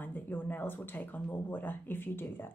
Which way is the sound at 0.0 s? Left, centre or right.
Left.